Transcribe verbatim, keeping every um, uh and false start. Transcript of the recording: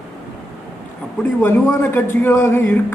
அப்படி வலுவான கட்சிகளாக இருக்க.